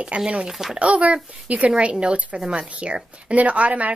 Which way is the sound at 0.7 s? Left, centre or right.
Right.